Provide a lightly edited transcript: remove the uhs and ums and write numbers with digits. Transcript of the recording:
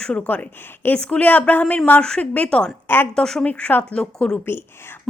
শুরু করেন। এই স্কুলে আব্রাহামের মাসিক বেতন 1.7 লক্ষ রুপি।